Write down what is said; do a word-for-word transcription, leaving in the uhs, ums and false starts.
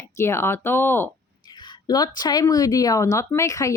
เกียร์ออโต้ รถใช้มือเดียวน็อตไม่ขยับ